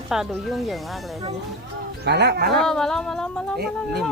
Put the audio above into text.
ตาดูยุ่งเหยิงมากเลยทีนี้ มาแล้วมาแล้ว เออมาแล้วมาแล้วมาแล้วมาแล้ว เอ๊ะนี่